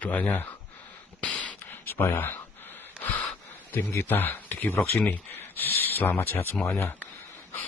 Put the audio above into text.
Doanya supaya tim kita di Kiprox ini selamat sehat semuanya.